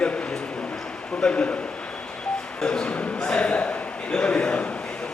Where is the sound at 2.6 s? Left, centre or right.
Centre.